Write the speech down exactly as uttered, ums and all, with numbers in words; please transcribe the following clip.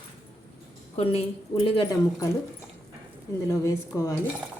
కొన్ని ఉల్లిగడ్డ ముక్కలు ఇందులో వేసుకోవాలి.